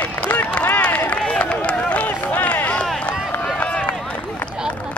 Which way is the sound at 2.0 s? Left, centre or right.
Left.